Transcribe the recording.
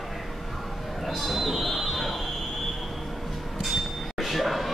That's simple.